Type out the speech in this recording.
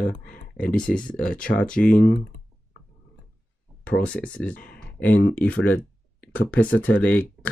And this is a charging process. And if the capacitor they